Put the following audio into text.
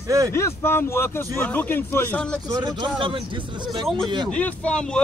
These farm workers were looking for you. Sorry, don't come and disrespect me here. These farm workers.